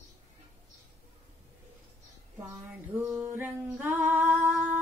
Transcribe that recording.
Panduranga.